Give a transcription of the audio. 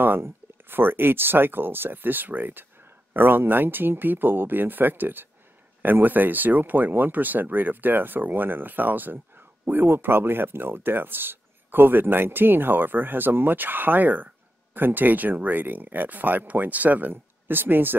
On for 8 cycles at this rate, around 19 people will be infected, and with a 0.1% rate of death, or 1 in 1,000, we will probably have no deaths. COVID-19, however, has a much higher contagion rating at 5.7. This means that